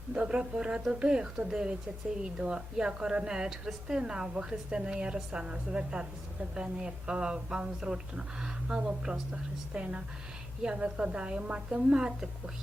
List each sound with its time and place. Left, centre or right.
0.1 s a woman's voice: right